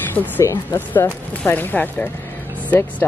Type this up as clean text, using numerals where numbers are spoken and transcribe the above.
Let's see, that's the deciding factor. $6.